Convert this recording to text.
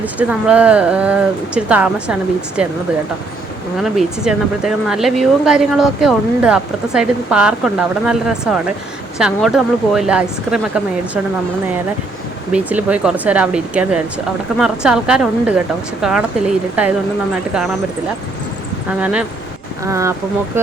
വിചാരിച്ചിട്ട് നമ്മൾ ഇച്ചിരി താമസിച്ചാണ് ബീച്ചിൽ ചെന്നത് കേട്ടോ. അങ്ങനെ ബീച്ചിൽ ചെന്നപ്പോഴത്തേക്കും നല്ല വ്യൂവും കാര്യങ്ങളും ഒക്കെ ഉണ്ട്. അപ്പുറത്തെ സൈഡിൽ പാർക്കുണ്ട്, അവിടെ നല്ല രസമാണ്. പക്ഷെ അങ്ങോട്ട് നമ്മൾ പോയില്ല. ഐസ്ക്രീമൊക്കെ മേടിച്ചുകൊണ്ട് നമ്മൾ നേരെ ബീച്ചിൽ പോയി കുറച്ച് നേരം അവിടെ ഇരിക്കാമെന്ന് വിചാരിച്ചു. അവിടെയൊക്കെ നിറച്ച് ആൾക്കാരുണ്ട് കേട്ടോ, പക്ഷെ കാണത്തില്ല, ഇരുട്ടായതുകൊണ്ട് നന്നായിട്ട് കാണാൻ പറ്റത്തില്ല. അങ്ങനെ അപ്പുമോക്ക്.